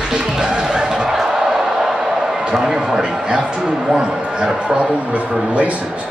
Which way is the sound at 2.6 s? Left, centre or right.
Centre.